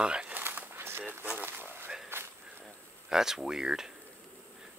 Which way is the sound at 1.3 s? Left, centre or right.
Right.